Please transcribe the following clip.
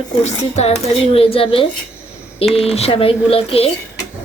করছি, তাড়াতাড়ি হয়ে যাবে এই সেমাইগুলোকে।